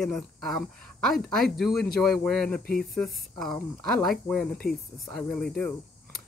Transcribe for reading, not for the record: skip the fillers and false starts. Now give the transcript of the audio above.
And I do enjoy wearing the pieces. I like wearing the pieces. I really do.